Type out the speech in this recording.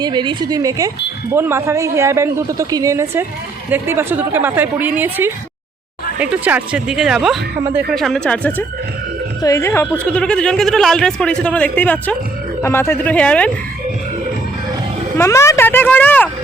নিয়ে বেরিয়েছি দুই মেয়েকে। বোন মাথার এই হেয়ার ব্যান্ড দুটো তো কিনে এনেছে, দেখতেই পাচ্ছ, দুটোকে মাথায় পরিয়ে নিয়েছি। একটু চার্চের দিকে যাব, আমাদের এখানে সামনে চার্চ আছে। তো এই যে আমার পুচকু দুটোকে দুজনকে দুটো লাল ড্রেস পরিয়েছি, তোমরা দেখতেই পাচ্ছ, আর মাথায় দুটো হেয়ার ব্যান্ড। মাম্মা টাটা করো।